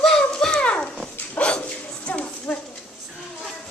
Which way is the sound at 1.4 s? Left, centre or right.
Left.